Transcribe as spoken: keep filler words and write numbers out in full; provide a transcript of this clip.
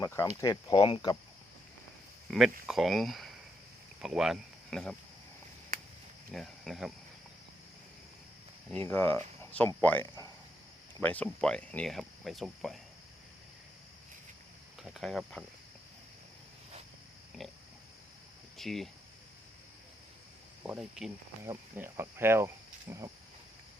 มะขามเทศพร้อมกับ เม็ดของ ผักหวานนะครับ เนี่ยนะครับ นี่ก็ส้มปล่อย ใบส้มปล่อยนี่ครับใบส้มปล่อย คล้ายๆกับผัก เนี่ย ผักชี พอได้กินนะครับเนี่ยผักแพรวนะครับ